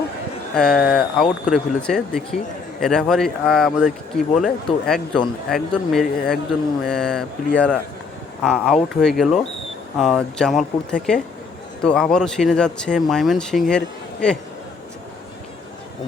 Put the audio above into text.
Out করে ফেলেছে। দেখি রেফারি আমাদেরকে কি বলে। তো একজন প্লেয়ার আউট হয়ে গেল জামালপুর থেকে। তো আবারও ছিনে যাচ্ছে ময়মনসিংহের।